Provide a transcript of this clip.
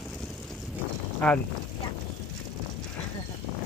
An.